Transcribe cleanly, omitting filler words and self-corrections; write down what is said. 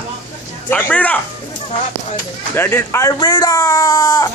Irina! That is Irina!